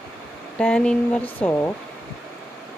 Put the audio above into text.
Tan inverse of.